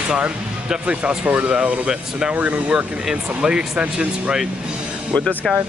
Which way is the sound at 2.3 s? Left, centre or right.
Right.